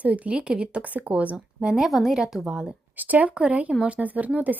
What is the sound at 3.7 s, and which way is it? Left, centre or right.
Speech, centre.